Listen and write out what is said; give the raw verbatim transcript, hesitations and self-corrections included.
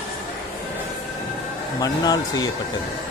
மண்ணால் செய்யப்பட்டது.